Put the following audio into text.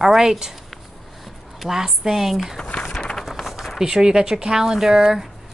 All right, last thing. Be sure you got your calendar.